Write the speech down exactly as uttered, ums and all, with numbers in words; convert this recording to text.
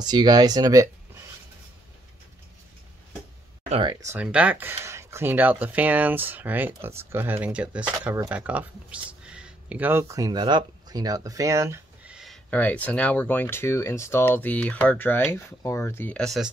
See you guys in a bit. All right, so I'm back, cleaned out the fans. All right, let's go ahead and get this cover back off. Oops. There you go, clean that up, cleaned out the fan. All right, so now we're going to install the hard drive or the S S